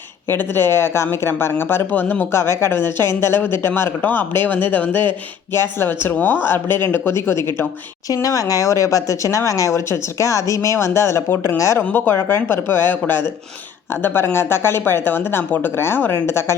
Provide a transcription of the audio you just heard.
எடுத்துகிட்டு காமிக்கிறேன் பாருங்கள். பருப்பு வந்து முக்கால் வேக்காடு வந்துருச்சா. எந்த அளவு திட்டமாக இருக்கட்டும். அப்படியே வந்து இதை வந்து கேஸில் வச்சுருவோம். அப்படியே 2 கொதி கொதிக்கட்டும். சின்ன வெங்காயம் ஒரு 10 சின்ன வெங்காயம் உரிச்சு வச்சுருக்கேன். அதையுமே வந்து அதில் போட்டுருங்க. ரொம்ப குழ குழன்னு பருப்பு வேகக்கூடாது. அதை பாருங்கள், தக்காளி பழத்தை வந்து நான் போட்டுக்கிறேன். ஒரு 2 தக்காளி.